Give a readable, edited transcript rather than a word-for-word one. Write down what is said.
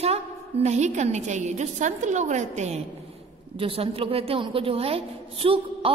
नहीं करनी चाहिए। जो संत लोग रहते हैं, उनको जो है सुख।